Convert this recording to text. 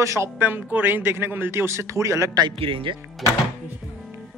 Shop पे हमको range देखने को मिलती है उससे थोड़ी अलग टाइप की रेंज है।